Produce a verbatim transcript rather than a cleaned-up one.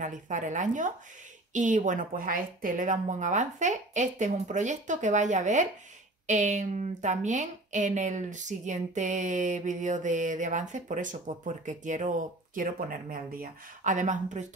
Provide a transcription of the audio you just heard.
Finalizar el año. Y bueno, pues a este le da un buen avance. Este es un proyecto que vais a ver en, también en el siguiente vídeo de, de avances, por eso, pues porque quiero, quiero ponerme al día. Además, un proyecto